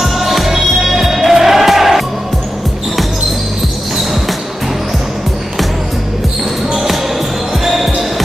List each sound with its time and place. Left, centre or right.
0.0 s music: centre
6.7 s basketball bounce: centre